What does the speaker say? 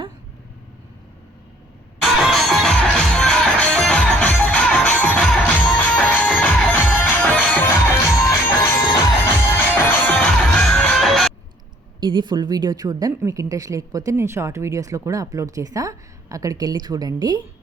ఇది full video చూడడం మీకు ఇంట్రెస్ట్ లేకపోతే నేను షార్ట్ వీడియోస్లో కూడా అప్లోడ్ చేసా, అక్కడికి వెళ్ళి చూడండి.